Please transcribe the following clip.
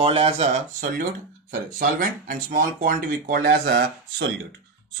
Called as a solute, sorry, solvent, and small quantity we call as a solute.